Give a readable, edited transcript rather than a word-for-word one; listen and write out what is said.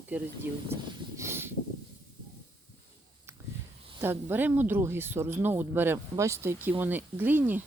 Розділиться. Так, беремо другий сорт. Знову беремо, бачите, які вони длинні.